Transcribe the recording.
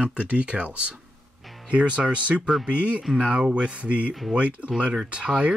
The decals. Here's our Superbee now with the white letter tire.